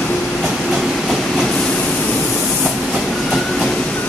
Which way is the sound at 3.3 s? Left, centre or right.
Centre.